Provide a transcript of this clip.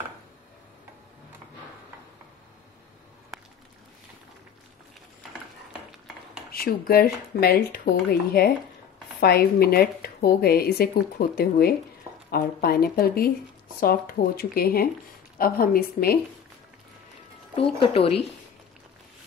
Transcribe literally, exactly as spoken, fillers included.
Sugar melt हो गई है, फाइव मिनट हो गए इसे कुक होते हुए और पाइनएप्पल भी सॉफ्ट हो चुके हैं। अब हम इसमें टू कटोरी।